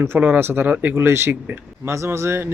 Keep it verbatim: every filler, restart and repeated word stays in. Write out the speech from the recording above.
Follower আছে, তারা এগুলোই শিখবে। মাঝে মাঝে।